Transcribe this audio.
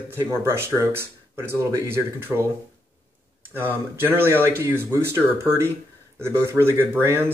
Take more brush strokes, but it's a little bit easier to control. Generally, I like to use Wooster or Purdy. They're both really good brands.